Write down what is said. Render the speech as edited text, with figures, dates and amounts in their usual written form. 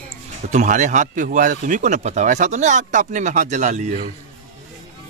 तो तुम्हारे हाथ पे हुआ है तो तुम्ही को ना पता हो, ऐसा तो नहीं आग तापने में हाथ जला लिए हो।